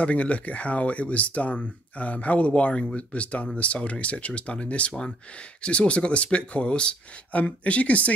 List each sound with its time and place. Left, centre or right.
0.0 s speech: left